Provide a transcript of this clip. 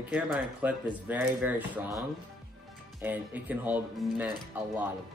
The carabiner clip is very, very strong, and it can hold a lot of